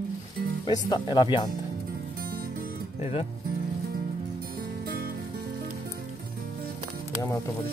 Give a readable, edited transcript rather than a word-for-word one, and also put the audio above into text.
Questa è la pianta. Vedete? Vediamo un altro po' di